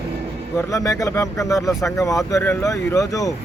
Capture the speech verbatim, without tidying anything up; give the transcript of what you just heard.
గొర్రెల మేకల పెంపకందారుల సంఘం ఆధ్వర్యంలో ఈరోజు.